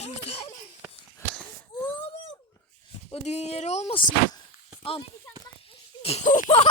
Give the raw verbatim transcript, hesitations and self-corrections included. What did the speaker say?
O düğün yeri olmasın? Am.